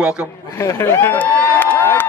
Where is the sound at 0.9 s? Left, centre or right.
Left.